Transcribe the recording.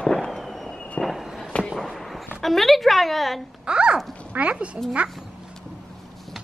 A mini dragon. Oh, I never seen that.